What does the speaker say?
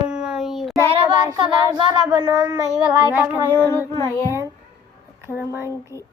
Olmayı. Merhaba arkadaşlar, abone olmayı ve like atmayı unutmayın. Bakalım hangi.